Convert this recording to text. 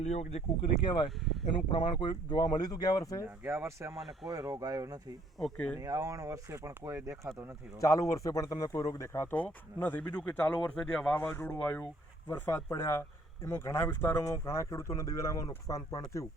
જે કુકરી કહેવાય એનું પ્રમાણ કોઈ જોવા મળ્યું હતું ગયા વર્ષે? ના, ગયા વર્ષે અમને કોઈ રોગ આવ્યો નથી. અને આવણ વર્ષે પણ કોઈ દેખાતો નથી રોગ. ચાલુ વર્ષે પણ તમને કોઈ રોગ દેખાતો નથી. બીજું કે ચાલુ વર્ષે જે વાવાઝોડું આવ્યું, વરસાદ પડ્યા, એમાં ઘણા વિસ્તારોમાં ઘણા ખેડૂતોને દિવેલામાં નુકસાન પણ થયું.